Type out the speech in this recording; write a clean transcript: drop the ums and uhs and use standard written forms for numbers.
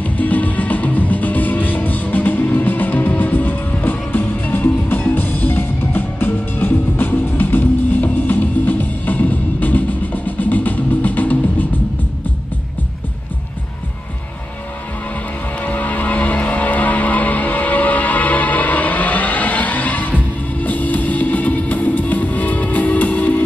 (no speech)